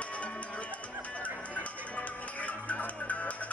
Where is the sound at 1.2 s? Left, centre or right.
Left.